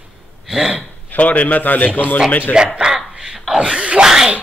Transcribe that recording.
حرمت عليكم الميتة. Enfoiré.